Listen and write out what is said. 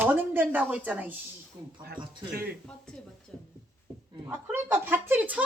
연음된다고 했잖아, 이씨. 그럼 bottle. Bottle 맞지 않나요? 응. 아, 그러니까 bottle이.